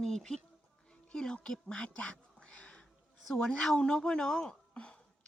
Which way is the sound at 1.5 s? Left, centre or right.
Centre.